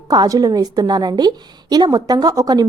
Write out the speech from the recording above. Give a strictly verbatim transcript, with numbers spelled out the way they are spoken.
కాజులు వేస్తున్నానండి. ఇలా మొత్తంగా ఒక నిమిషం.